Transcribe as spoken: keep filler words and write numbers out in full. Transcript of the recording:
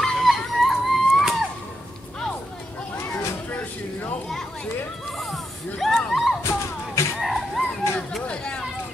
There's a parachute, you know? See it? Here it comes. You're good.